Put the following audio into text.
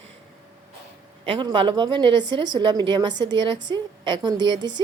এখন ভালোভাবে নেড়ে ছেড়ে চুলা মিডিয়াম আঁচে দিয়ে রাখছি। এখন দিয়ে দিছি।